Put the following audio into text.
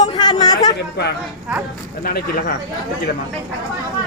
งทานมาซะ กินกวาง น่าได้กินแล้วค่ะได้กินแล้วมั้ง